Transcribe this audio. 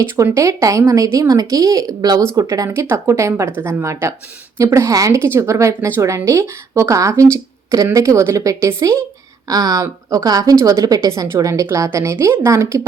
నేర్చుకుంటే టైం అనేది మనకి బ్లౌజ్ కుట్టడానికి తక్కువ టైం పడుతుంది అనమాట. ఇప్పుడు హ్యాండ్కి చివరి వైపున చూడండి, ఒక హాఫ్ ఇంచ్ క్రిందకి వదిలిపెట్టేసి ఒక హాఫ్ ఇంచ్ వదిలిపెట్టేసాను చూడండి క్లాత్ అనేది. దానికి.